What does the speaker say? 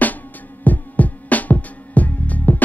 (no speech)